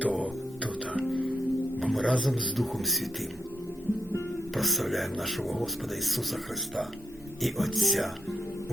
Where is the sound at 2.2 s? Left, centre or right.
Centre.